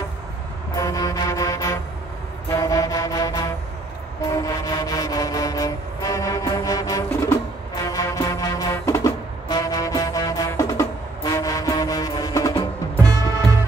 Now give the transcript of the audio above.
(no speech)